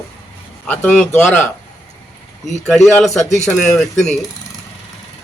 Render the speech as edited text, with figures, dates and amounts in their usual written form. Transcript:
అతని ద్వారా ఈ కడియాల సతీష్ అనే వ్యక్తిని.